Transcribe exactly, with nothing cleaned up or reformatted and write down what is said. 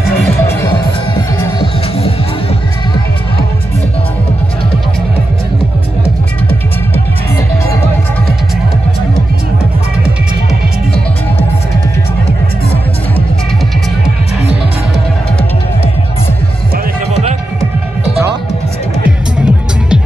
Co?